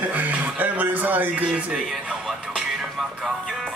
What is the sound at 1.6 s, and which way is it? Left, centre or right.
Speech, right.